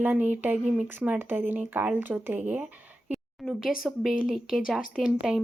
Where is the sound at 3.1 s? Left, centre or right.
Centre.